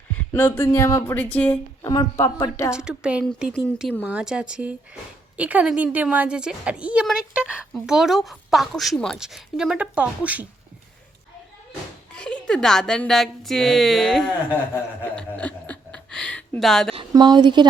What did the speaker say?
নতুন জামা পরেছে আমার পাপাটা। ছোট প্যান্টে তিনটে মাছ আছে, এখানে তিনটে মাছ আছে, আর এই আমার একটা বড় পাকশি মাছ, এটা আমার একটা পাকশি। এই তো দাদান ডাকছে, দাদা। মা ওইদিকে।